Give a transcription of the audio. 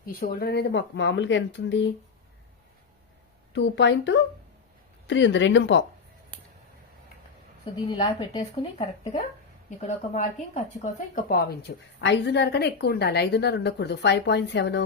ఈ షోల్డర్ అనేది మామూలుగా ఎంత ఉంది? 2.3 ఉంది, 2.25. సో దీన్ని ఇలా పెట్టేసుకుని కరెక్ట్గా ఇక్కడ ఒక మార్కింగ్, ఖర్చు కోసం ఇంకా పావించు. 5.5 కన్నా ఎక్కువ ఉండాలి, 5.5 ఉండకూడదు. 5.7.